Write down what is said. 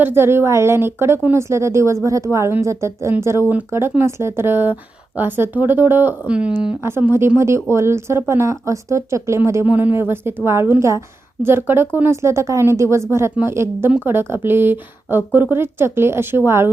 तर जरी वाळल्याने कडक ऊन असलं तर दिवसभरात वाळून जातात आणि जर ऊन कडक नसलं तर असं थोडं थोडं असं मध्ये मध्ये ओलसरपणा असतो चकलीमध्ये, म्हणून व्यवस्थित वाळवून घ्या. जर कडक ऊन असलं तर काय नाही, दिवसभरात मग एकदम कडक आपली कुरकुरीत चकली अशी वाळून.